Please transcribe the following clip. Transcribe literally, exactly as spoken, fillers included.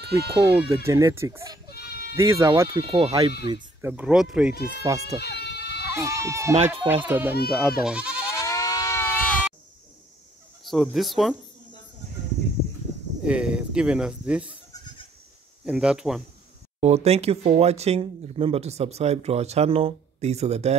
We call the genetics. These are what we call hybrids. The growth rate is faster. It's much faster than the other one. So this one, yeah, has given us this and that one. So thank you for watching. Remember to subscribe to our channel. These are the